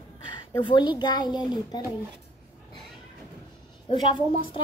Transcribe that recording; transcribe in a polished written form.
Eu vou ligar ele ali, peraí. Eu já vou mostrar.